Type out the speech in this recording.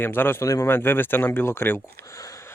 Зараз основний момент вивести нам білокрилку.